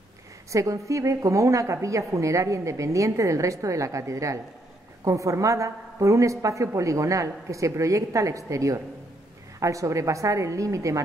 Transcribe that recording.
Se concibe como una capilla funeraria independiente del resto de la catedral, conformada por un espacio poligonal que se proyecta al exterior. Al sobrepasar el límite